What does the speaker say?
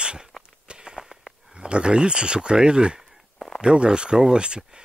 На границе с Украиной, Белгородской области.